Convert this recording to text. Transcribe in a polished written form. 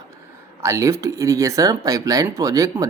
આ lift irrigation pipeline project.